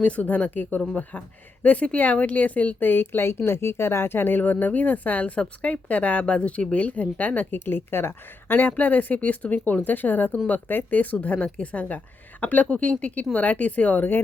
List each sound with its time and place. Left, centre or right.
0.0 s speech: left